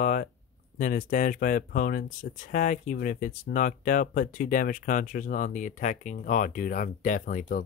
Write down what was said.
Then it's damaged by opponent's attack, even if it's knocked out. Put 2 damage counters on the attacking. Oh, dude, I'm definitely building.